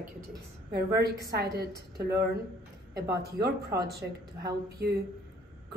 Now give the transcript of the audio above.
We are very excited to learn about your project to help you.